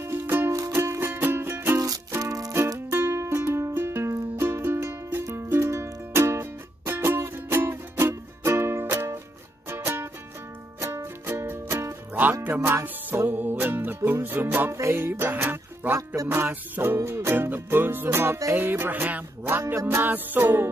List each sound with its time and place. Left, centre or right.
0.0 s music: right
1.8 s music: right
2.9 s music: right
12.1 s music: right
19.6 s music: right